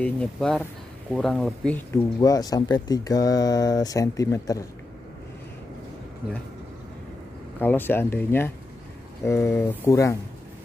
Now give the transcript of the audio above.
Nyebar kurang lebih 2 sampai 3 cm ya. Kalau seandainya kurang.